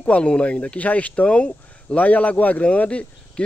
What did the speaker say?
Alunos ainda, que já estão lá em Alagoa Grande, que